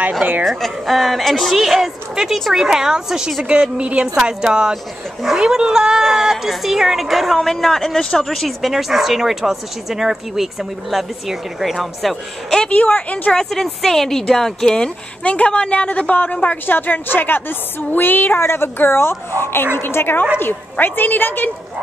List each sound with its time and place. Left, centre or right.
0.5 s a woman's voice: centre
3.4 s a woman's voice: centre
12.7 s a woman's voice: left
13.3 s a woman's voice: centre
15.2 s a woman's voice: left
20.7 s a woman's voice: left